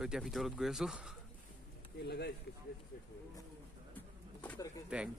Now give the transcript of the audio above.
এতিয়া ভিতৰত গৈ আছো। টেংক।